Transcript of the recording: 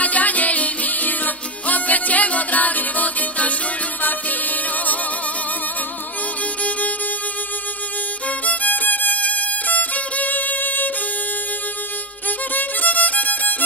Rađanje i mirno, opet ćemo, dragi, vodit našu ljubav fino.